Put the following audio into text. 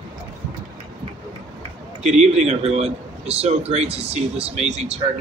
Good evening, everyone. It's so great to see this amazing turnout.